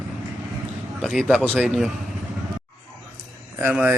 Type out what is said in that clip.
Pakita ko sa inyo. Ayan, mga